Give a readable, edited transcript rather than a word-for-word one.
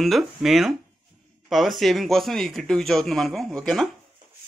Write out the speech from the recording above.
ముందు main power saving కోసం ఈ కిట్ యూజ్ అవుతుంది మనకు, ఓకేనా.